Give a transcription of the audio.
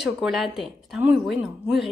Chocolate. Está muy bueno, muy rico.